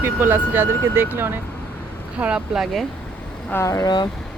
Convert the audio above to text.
People আছে যাদেরকে দেখলে অনেক খারাপ লাগে। আর।